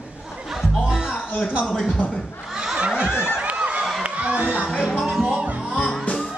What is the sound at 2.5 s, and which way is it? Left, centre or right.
Crowd, centre.